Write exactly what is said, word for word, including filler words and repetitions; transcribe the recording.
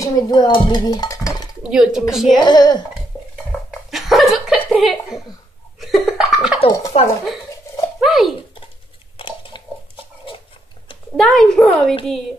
Ultimi due obblighi. Gli ultimi, sì. Eh. Tocca a te. What the fuck? Vai. Dai, muoviti.